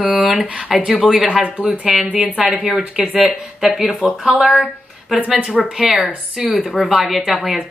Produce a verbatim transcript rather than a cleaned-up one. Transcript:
I do believe it has blue tansy inside of here, which gives it that beautiful color. But it's meant to repair, soothe, revive. Yeah, it definitely has.